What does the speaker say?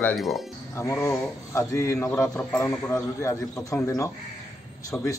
କରାଯିବ। ଆମର ଆଜି ନବରାତ୍ର ପାଳନ କରାଯାଉଛି। ଆଜି ପ୍ରଥମ ଦିନ 26।